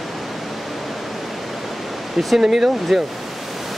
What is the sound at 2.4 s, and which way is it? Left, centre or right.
Speech, centre.